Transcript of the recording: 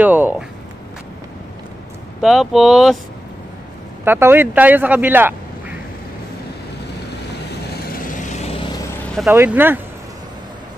Tapos, tatawid tayo sa kabila. Tatawid na.